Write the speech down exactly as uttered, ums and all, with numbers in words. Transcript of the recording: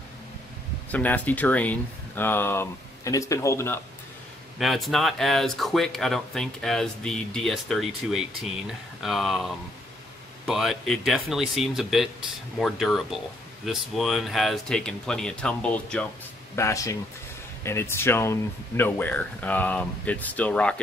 Some nasty terrain, um, and it's been holding up. Now, it's not as quick, I don't think, as the D S thirty-two eighteen, um, but it definitely seems a bit more durable. This one has taken plenty of tumbles, jumps, bashing, and it's shown nowhere. Um, it's still rocking.